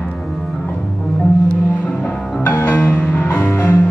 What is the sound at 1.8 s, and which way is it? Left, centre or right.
Music, centre.